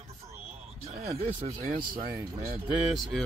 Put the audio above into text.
Man, this is insane, man. This is